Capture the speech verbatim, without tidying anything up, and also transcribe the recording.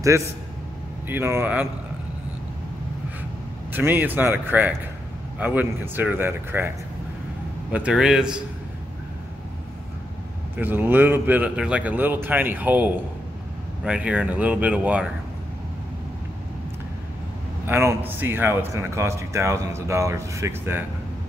This, you know, I, to me, it's not a crack. I wouldn't consider that a crack. But there is, there's a little bit of, there's like a little tiny hole right here and a little bit of water. I don't see how it's gonna cost you thousands of dollars to fix that.